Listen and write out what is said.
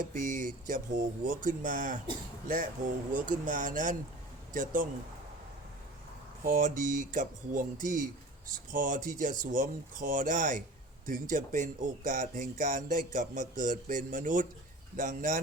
ปีจะโผล่หัวขึ้นมา และโผล่หัวขึ้นมานั้นจะต้อง พอดีกับห่วงที่ พอที่จะสวมคอได้ ถึงจะเป็นโอกาสแห่งการได้กลับมาเกิดเป็นมนุษย์ ดังนั้น